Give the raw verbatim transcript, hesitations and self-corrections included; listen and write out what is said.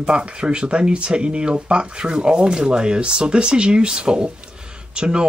Back through. So then you take your needle back through all your layers. So this is useful to know.